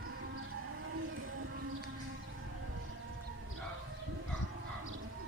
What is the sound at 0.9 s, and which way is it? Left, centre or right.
Vehicle, right.